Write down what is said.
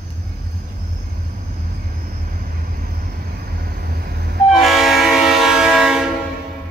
(no speech)